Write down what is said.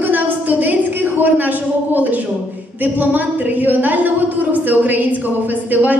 Виконав студентський хор нашого коледжу, дипломант регіонального туру всеукраїнського фестивалю.